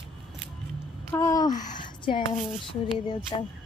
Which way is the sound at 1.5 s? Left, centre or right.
Left.